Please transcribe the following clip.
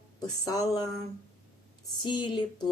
Писала цілі,